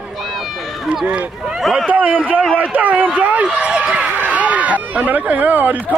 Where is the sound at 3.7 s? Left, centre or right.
Right.